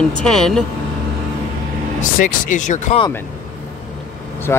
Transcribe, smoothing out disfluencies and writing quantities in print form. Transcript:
10, 6 is your common. So